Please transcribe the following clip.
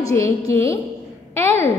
J, K, L.